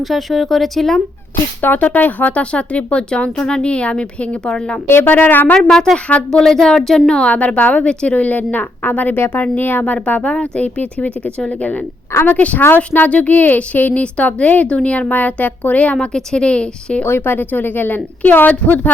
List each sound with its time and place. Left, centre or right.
0.0 s speech: centre
1.6 s speech: left; by 4.8 s centre
4.9 s a woman's voice: left
6.3 s a woman's voice: centre; by 12.6 s left
12.6 s a woman's voice: left
16.0 s speech: centre
17.0 s a woman's voice: left